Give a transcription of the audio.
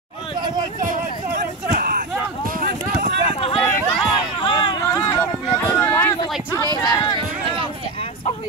Right side, right side, right side, right side. I was blind for like 2 days after I got it.